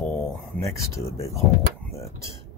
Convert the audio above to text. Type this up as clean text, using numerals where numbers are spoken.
Hole next to the big hole that